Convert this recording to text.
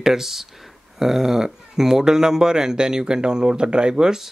Model number, and then you can download the drivers.